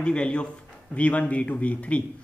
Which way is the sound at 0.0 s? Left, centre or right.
Left.